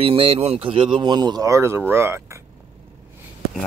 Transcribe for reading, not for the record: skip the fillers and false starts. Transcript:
Remade one because the other one was hard as a rock.